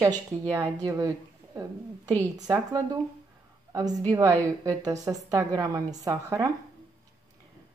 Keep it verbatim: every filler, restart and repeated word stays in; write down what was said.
Чашке я делаю три яйца, кладу, взбиваю это со ста граммами сахара.